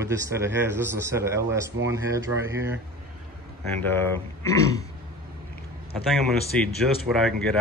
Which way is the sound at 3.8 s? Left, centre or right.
Centre.